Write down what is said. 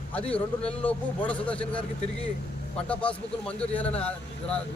అది 2 నెలల లోపు బోడ సుదర్శన్ గారికి తిరిగి పట్టా పాస్బుక్లు మంజూరు చేయాలని.